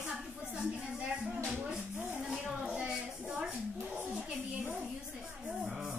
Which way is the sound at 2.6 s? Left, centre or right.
Centre.